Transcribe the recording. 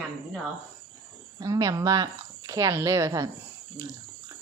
กินเหรอ น้องแหม่มว่าแค้นเลยว่าซั่น